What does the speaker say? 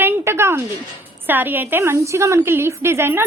గా ఉంది శారీ అయితే. మంచిగా మనకి లీఫ్ డిజైన్.